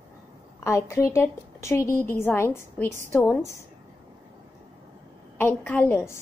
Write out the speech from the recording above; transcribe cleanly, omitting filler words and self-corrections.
I created 3D designs with stones and colors.